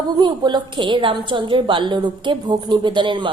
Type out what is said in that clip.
নবমী উপলক্ষে রামচন্দ্রের বাল্যরূপকে ভোগ নিবেদনের।